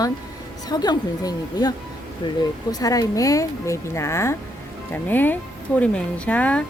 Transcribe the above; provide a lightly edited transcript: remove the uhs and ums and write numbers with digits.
석영 군생이고요. 블루에코 사라임의 메비나, 그 다음에 토리멘샤,